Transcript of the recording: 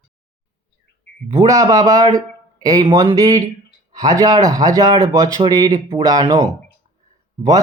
বুড়া বাবার এই মন্দির হাজার হাজার বছরের পুরানো।